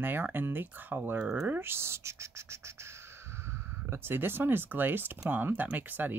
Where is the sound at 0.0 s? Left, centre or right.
Right.